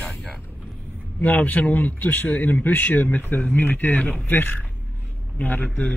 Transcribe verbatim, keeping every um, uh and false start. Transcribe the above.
Nou, we zijn ondertussen in een busje met de militairen op weg naar het.